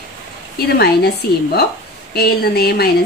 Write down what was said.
ഇത് മൈനസ് ചെയ്യുമ്പോൾ എയിൽ നിന്ന് എ മൈനസ്.